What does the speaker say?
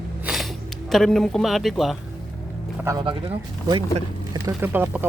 Tarimnem ko maati ko ah. Patalo ta kita, no? Uy, ito, ito, paka.